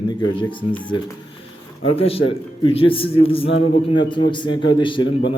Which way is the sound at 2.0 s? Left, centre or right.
Left.